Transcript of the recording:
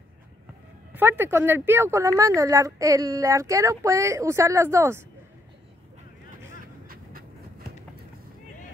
Fuerte, con el pie o con la mano. El arquero puede usar las dos.